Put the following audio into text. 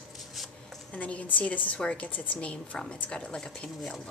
And then you can see this is where it gets its name from. It's got like a pinwheel.